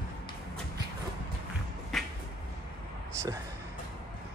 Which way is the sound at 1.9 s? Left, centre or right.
Centre.